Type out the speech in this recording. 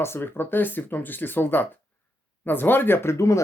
Масових протестів, в тому числі солдат. Нацгвардія придумана.